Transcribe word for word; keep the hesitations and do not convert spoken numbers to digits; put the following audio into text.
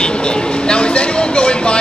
Now, is anyone going by?